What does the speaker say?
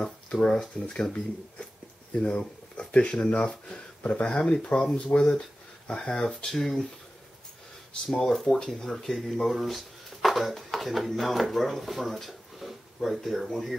Thrust and it's going to be, you know, efficient enough. But if I have any problems with it, I have two smaller 1400 kV motors that can be mounted right on the front, right there. One here.